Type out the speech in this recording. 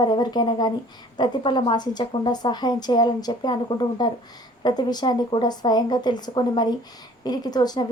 ఎవరికైనా కానీ ప్రతిఫలం ఆశించకుండా సహాయం చేయాలని చెప్పి అనుకుంటూ ఉంటారు. ప్రతి విషయాన్ని కూడా స్వయంగా తెలుసుకొని మరి వీరికి తోచిన.